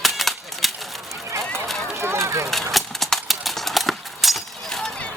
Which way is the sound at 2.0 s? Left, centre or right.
Right.